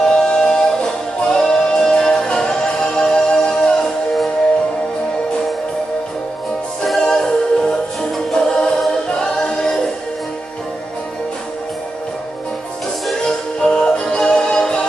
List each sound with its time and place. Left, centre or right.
0.0 s music: centre
6.8 s music: centre
13.2 s music: centre